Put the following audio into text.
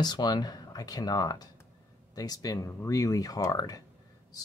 This one, I cannot. They spin really hard.